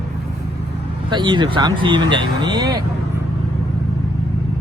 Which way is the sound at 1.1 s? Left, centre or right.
Centre.